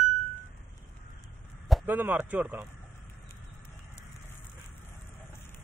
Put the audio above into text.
ഇതൊന്ന് മറിച്ച് കൊടുക്കണം.